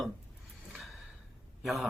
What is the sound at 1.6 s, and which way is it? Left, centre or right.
Speech, centre.